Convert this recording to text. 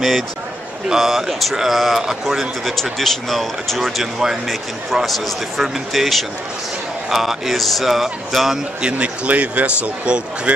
Made according to the traditional Georgian winemaking process. The fermentation is done in a clay vessel called.